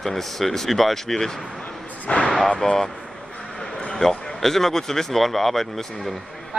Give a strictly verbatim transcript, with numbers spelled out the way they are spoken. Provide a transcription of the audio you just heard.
Dann ist, ist überall schwierig. Aber ja, es ist immer gut zu wissen, woran wir arbeiten müssen. Dann